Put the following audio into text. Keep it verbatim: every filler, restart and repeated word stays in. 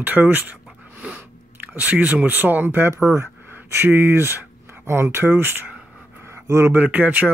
Toast, seasoned with salt and pepper, cheese on toast, a little bit of ketchup.